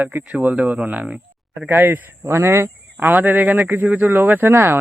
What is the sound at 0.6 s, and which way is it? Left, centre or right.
Speech, right.